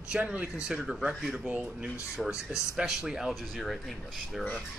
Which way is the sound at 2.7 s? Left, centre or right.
Centre.